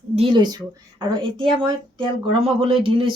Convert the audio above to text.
দি লৈছোঁ। আৰু এতিয়া মই তেল গৰম হ'বলৈ দি লৈছোঁ।